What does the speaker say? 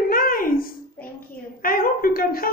Nice. Thank you. I hope you can help.